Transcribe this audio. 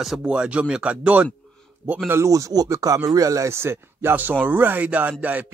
I say, boy, Jamaica done. But me no lose hope because I realize say you have some ride and die.